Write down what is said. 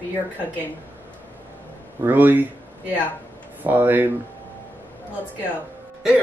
You're cooking. Really? Yeah. Fine. Let's go. Hey.